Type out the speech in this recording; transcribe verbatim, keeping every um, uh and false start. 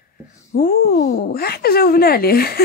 اوه، ها حنا جاوبنا عليه.